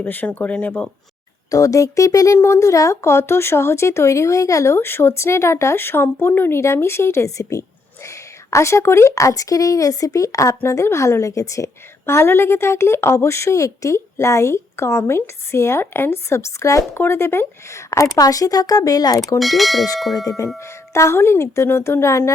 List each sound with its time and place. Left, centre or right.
0.0 s speech: left
1.5 s speech: left
10.6 s a woman's voice: left
18.2 s speech: left
19.4 s speech: centre
20.2 s speech: left